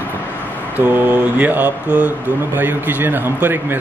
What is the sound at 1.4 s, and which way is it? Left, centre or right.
Speech, centre.